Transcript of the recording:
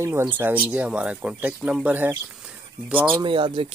917 ये हमारा contact number है। दुआओं में याद रखिए।